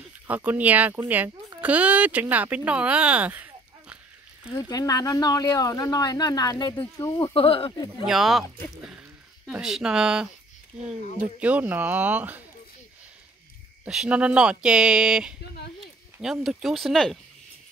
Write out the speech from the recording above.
Họ cũng nhà cứ chẳng nào bên nó á. Cứ chẳng nào nó no liều nó no nó nào đây từ chú. Nhỏ. Ta nó từ chú nó. Ta nó chê. Nhớ từ chú xin nữa.